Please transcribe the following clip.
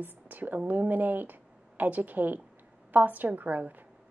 To illuminate, educate, foster growth.